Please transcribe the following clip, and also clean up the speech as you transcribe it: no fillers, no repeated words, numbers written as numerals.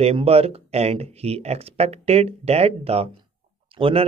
Framework, and he expected that the owner.